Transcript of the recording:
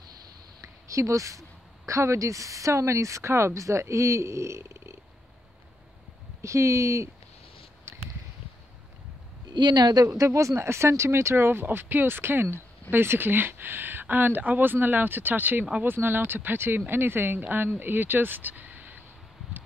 He was covered in so many scabs that he you know, there wasn't a centimeter of pure skin, basically. And I wasn't allowed to touch him, I wasn't allowed to pet him, anything. And he just